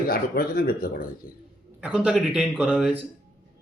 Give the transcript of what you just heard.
আটক করা হয়েছে না গ্রেপ্তার করা হয়েছে? এখন তাকে ডিটেইন করা হয়েছে।